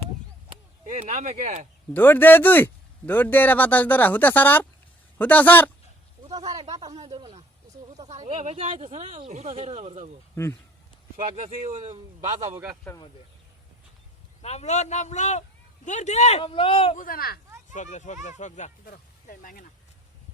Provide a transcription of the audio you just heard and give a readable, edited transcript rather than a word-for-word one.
এ নামে কে? দৌড় দে তুই, দৌড় দে রে, বাতাস ধরা হুতা সার, আর হুতা সার। হুতা সারে বাতাস নাই ধরবো না, হুতা সারে। এ ভাই আইতেছে না, হুতা ছেড়ে যাবো। সোয়াগ যাচ্ছি, বাজাবো গাছটার মধ্যে। নামলো নামলো, দৌড় দে। নামলো। বুঝে না। সোয়াগ যা, সোয়াগ যা, সোয়াগ যা। ধরো, ভাঙে না।